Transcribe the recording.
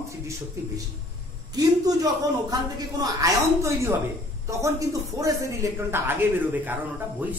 3d শক্তি বেশি। কিন্তু যখন ওখান থেকে কোনো আয়ন তৈরি হবে তখন কিন্তু 4s এর ইলেকট্রনটা আগে বেরোবে, কারণ ওটা বহিঃ।